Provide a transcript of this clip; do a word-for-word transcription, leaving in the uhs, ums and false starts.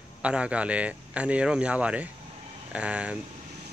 အဲ့ဒါကလည်းအန္တရာယ်တော့များပါတယ်။အဲ။